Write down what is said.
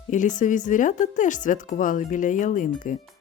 І лісові звірята теж святкували біля ялинки.